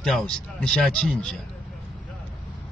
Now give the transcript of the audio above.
House nishachinja.